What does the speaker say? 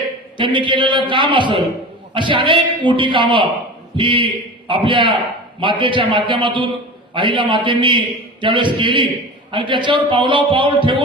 त्यांनी केलेलं काम असेल, अशी अनेक मोठी कामं ही आपल्या मातेच्या माध्यमातून अहिल्या मातेंनी त्यावेळेस केली आणि त्याच्यावर पावलावर पाऊल ठेवून.